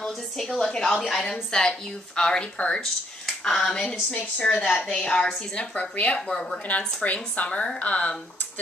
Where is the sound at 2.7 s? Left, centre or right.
Centre.